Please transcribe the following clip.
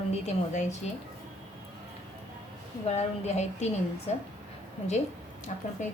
रुंदी ते मोजायची. गळा रुंदी आहे 3 इंच, म्हणजे आपण.